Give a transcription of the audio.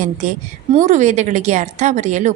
ಮೂರು ವೇದಗಳಿಗೆ ಅರ್ಥ ಬರೆಯಲು.